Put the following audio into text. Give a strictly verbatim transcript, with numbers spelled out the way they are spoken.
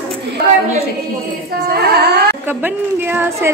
का बन गया।